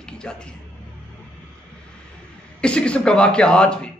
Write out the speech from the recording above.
की जाती है। इसी किस्म का वाक़या आज भी।